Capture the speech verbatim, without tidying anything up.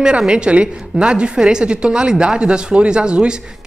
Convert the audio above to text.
Primeiramente ali na diferença de tonalidade das flores azuis.